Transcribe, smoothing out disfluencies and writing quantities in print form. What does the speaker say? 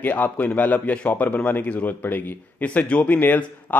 कि आपको इन्वेलप या शॉपर बनवाने की जरूरत पड़ेगी। इससे जो भी नेल्स।